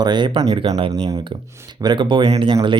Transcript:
കുറേ പണിയെടുക്കാണ്ടായിരുന്നു ഞങ്ങൾക്ക്. ഇവരൊക്കെ പോയി കഴിഞ്ഞിട്ട് ഞങ്ങൾ.